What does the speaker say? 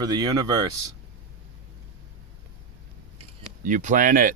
For the universe. You plant it.